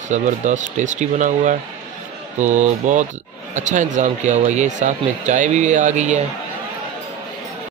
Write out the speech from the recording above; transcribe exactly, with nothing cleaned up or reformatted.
ज़बरदस्त टेस्टी बना हुआ है। तो बहुत अच्छा इंतज़ाम किया हुआ है। ये साथ में चाय भी आ गई है।